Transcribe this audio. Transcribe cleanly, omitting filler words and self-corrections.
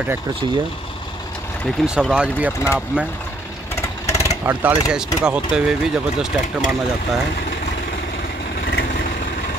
Tractor चाहिए, लेकिन स्वराज भी अपने आप में 48 HP का होते हुए भी ज़बरदस्त ट्रैक्टर माना जाता है।